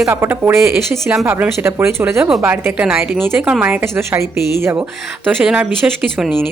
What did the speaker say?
কাপড়টা পরে এসেছিলাম, ভাবলাম সেটা পরেই চলে যাবো, বাড়িতে একটা নাইটি নিয়ে যাই, কারণ মায়ের কাছে তো শাড়ি পেয়েই যাবো, তো সেই জন্য আর বিশেষ কিছু নিইনি।